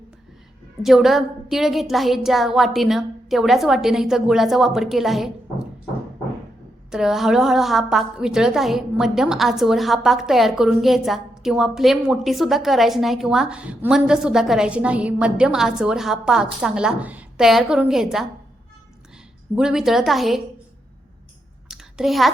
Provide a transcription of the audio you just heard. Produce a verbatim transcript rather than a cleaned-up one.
जेवढं तीळ घेतलं आहे ज्या वाटीनं तेवढ्याच वाटीनं इथं गुळाचा वापर केला आहे. तर हळूहळू हा पाक वितळत आहे. मध्यम आचवर हा पाक तयार करून घ्यायचा किंवा फ्लेम मोठीसुद्धा करायची नाही किंवा मंदसुद्धा करायची नाही. मध्यम आचवर हा पाक चांगला तयार करून घ्यायचा. गुळ वितळत आहे. तर ह्याच.